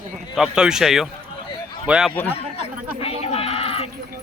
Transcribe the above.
टॉपचा विषय आहे ह्यो. बया आपण.